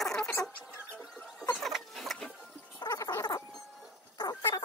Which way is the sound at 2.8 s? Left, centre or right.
Left.